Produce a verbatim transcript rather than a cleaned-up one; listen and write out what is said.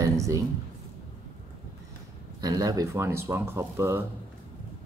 And zinc. And left with one is one copper.